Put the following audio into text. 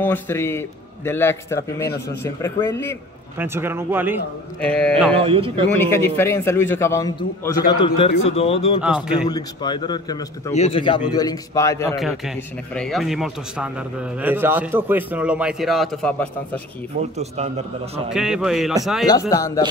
Mostri dell'extra più o meno sono sempre quelli. Penso che erano uguali? No, io ho giocato. L'unica differenza, lui giocava un Ho giocato il terzo Dodo al posto di Link Spider perché mi aspettavo Io giocavo due Link Spider, chi se ne frega. Quindi molto standard, vedo, sì. Esatto, Questo non l'ho mai tirato, fa abbastanza schifo. Molto standard la side. Ok, poi la side. La standard.